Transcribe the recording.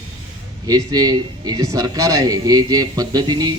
हे जे सरकार आहे, हे जे पद्धतीने.